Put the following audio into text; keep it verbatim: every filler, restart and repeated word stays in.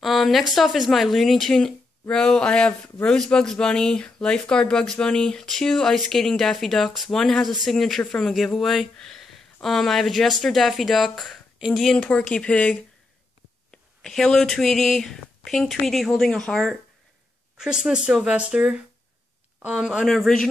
Um, next off is my Looney Tune row. I have Rose Bugs Bunny, Lifeguard Bugs Bunny, two Ice Skating Daffy Ducks. One has a signature from a giveaway. Um, I have a Jester Daffy Duck, Indian Porky Pig, Halo Tweety, Pink Tweety holding a heart, Christmas Sylvester, um, an original